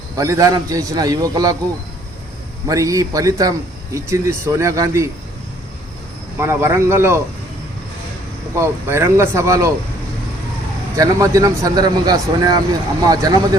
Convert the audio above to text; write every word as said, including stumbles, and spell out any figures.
బలిదానం చేసిన యువకులకు మరి ఈ ఫలితం ఇచ్చింది సోనియా గాంధీ. మన వరంగల్లో ఒక బహిరంగ సభలో జన్మదినం సందర్భంగా, సోనియా అమ్మ జన్మదినం.